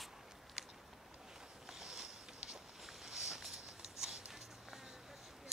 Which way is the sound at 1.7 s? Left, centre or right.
Centre.